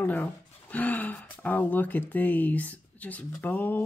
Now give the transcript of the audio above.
Don't know. Oh, look at these. Just bold.